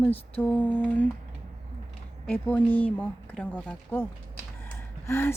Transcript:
문스톤, 에보니 뭐 그런 것 같고, 아,